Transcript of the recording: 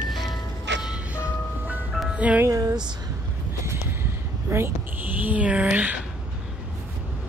There he is. Right here.